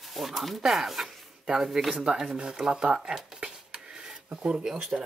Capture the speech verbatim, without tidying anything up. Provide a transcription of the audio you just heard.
Onhan täällä. Täällä tietenkin sanotaan ensimmäisenä, että lataa appi. Mä kurkin, onko täällä.